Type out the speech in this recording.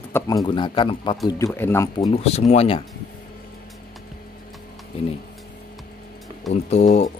Tetap menggunakan 47N60 semuanya. Ini untuk